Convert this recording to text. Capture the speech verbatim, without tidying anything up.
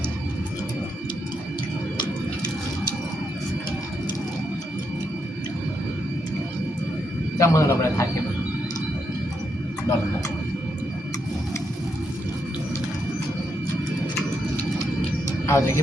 จ้างมือเราไปถ่ายคลิป ดอน เอาจริง.